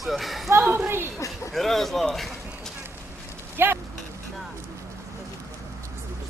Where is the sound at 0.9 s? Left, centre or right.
Right.